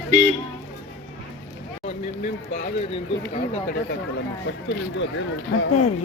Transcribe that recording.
ಮತ್ತು.